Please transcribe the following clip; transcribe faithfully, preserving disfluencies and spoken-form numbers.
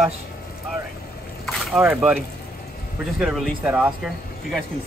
All right. All right, buddy. We're just gonna release that Oscar. If you guys can